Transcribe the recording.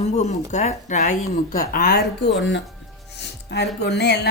கம்பு முக்கா, ராகி முக்கா, 6க்கு 1, 6க்கு 1 எல்லாம்.